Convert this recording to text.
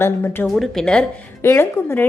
நாடாளுமன்ற உறுப்பினர் இளங்குமரன்.